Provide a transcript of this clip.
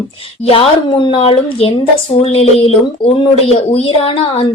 யார் முன்னாலும் எந்த சூழ்நிலையிலும் உன்னுடைய உயிரான அந்த